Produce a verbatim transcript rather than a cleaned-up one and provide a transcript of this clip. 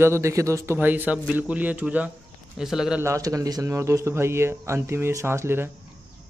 तो देखिए दोस्तों भाई सब बिल्कुल ये चूजा ऐसा लग रहा है लास्ट कंडीशन में। और दोस्तों भाई ये अंतिम ये सांस ले रहा है।